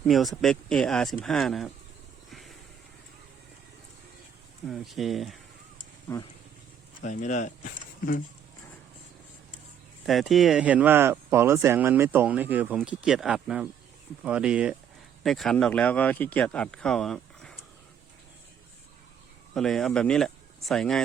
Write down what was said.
Mil Spec AR 15นะครับ โอเค อ่ะ ใส่ไม่ได้ แต่ที่เห็นว่าปลอกลดแสงมันไม่ตรงนี่คือผมขี้เกียจอัดนะครับ พอดีได้ขันออกแล้วก็ขี้เกียจอัดเข้าครับ ก็เลยเอาแบบนี้แหละ ใส่ง่าย